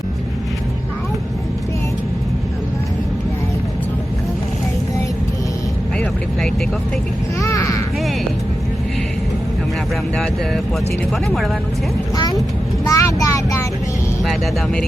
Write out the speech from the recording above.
હાય, આપણી flight take off થઈ ગઈ. હા. હે, હમણાં આપણે અમદાવાદ પહોંચીને કોને મળવાનું છે? બા દાદાને. બા દાદા.